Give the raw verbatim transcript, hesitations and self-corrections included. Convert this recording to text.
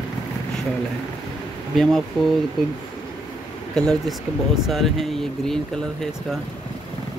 Shawl है। अभी हम आपको कोई कलर इसके बहुत सारे हैं। ये ग्रीन कलर है इसका।